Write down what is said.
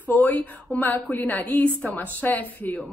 Foi uma culinarista, uma chefe,